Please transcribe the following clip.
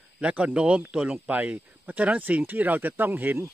และก็โน้มตัวลงไป เพราะฉะนั้นสิ่งที่เราจะต้องเห็น